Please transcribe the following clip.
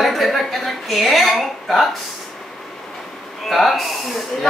Kaks. Kaks.